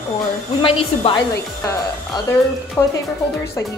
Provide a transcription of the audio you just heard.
Or we might need to buy like other toilet paper holders, like.